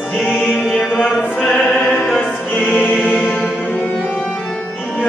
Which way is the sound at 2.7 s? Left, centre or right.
Left.